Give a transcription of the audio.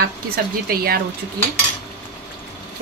आपकी सब्जी तैयार हो चुकी है।